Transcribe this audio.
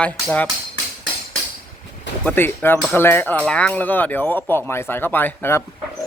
นะครับ ปกตินะครับแรงล้างแล้วก็เดี๋ยวเอาปลอกใหม่ใส่เข้าไปนะครับ